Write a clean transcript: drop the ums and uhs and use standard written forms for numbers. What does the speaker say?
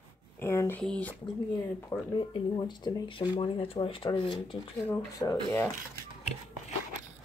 And he's living in an apartment and he wants to make some money. That's why I started a YouTube channel. So yeah.